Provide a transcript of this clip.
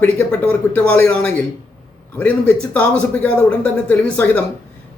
പിടിക്കപ്പെട്ടവർ കുറ്റവാളികളാണെങ്കിൽ അവരെയൊന്നും വെച്ച് താമസിപ്പിക്കാതെ ഉടൻ തന്നെ തെളിവ് സഹിതം.